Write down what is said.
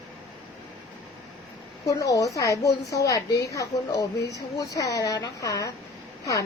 คุณโอสายบุญสวัสดีค่ะ คุณโอมีผู้แชร์แล้วนะคะ ผ่าน